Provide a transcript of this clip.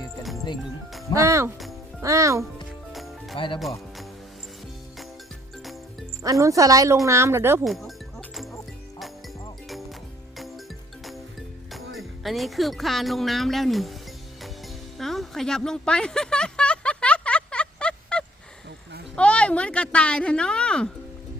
กันเด้งดึง อ้าว อ้าว ไปแล้วบ่ อันนู้นสไลด์ลงน้ำแล้วเด้อผู้ อันนี้คืบคลานลงน้ำแล้วนี่ เอ้า ขยับลงไป โอ้ย เหมือนกระต่ายแท้เนาะ